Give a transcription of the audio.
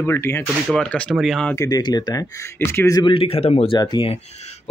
Visibility है, कभी कभार कस्टमर यहाँ आके देख लेता है, इसकी विजिबिलिटी ख़त्म हो जाती है।